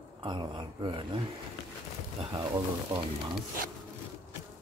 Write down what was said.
Arılar böyle. Daha olur olmaz.